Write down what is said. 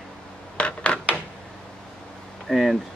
And